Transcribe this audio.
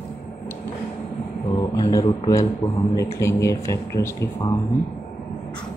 तो under root 12 को हम लिख लेंगे फैक्टर्स की फॉर्म में।